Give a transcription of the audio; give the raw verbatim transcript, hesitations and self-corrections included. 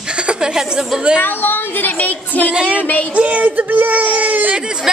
That's a balloon. How long did it make take you to make it? Yeah, it's a balloon. It is.